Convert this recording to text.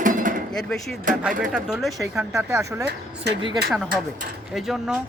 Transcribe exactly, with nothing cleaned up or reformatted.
এর বেশি ভাইব্রেটার ধরলে সেইখানটাতে আসলে সেগ্রিগেশন হবে। এই জন্য।